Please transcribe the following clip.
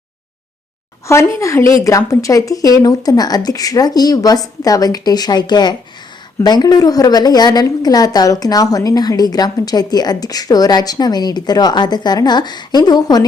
ಹೊನ್ನೇನಹಳ್ಳಿ ಗ್ರಾಮ ಪಂಚಾಯಿತಿಗೆ ನೂತನ ಅಧ್ಯಕ್ಷರಾಗಿ ವಸಂತ ವೆಂಕಟೇಶ್ ಆಯ್ಕೆ. ಬೆಂಗಳೂರು ಹೊರವಲಯ ನೆಲಮಂಗಲ ತಾಲೂಕಿನ ಹೊನ್ನೇನಹಳ್ಳಿ ಗ್ರಾಮ ಪಂಚಾಯಿತಿ ಅಧ್ಯಕ್ಷರು ರಾಜೀನಾಮೆ ನೀಡಿದ್ದರು. ಆದ ಕಾರಣ ಇಂದು.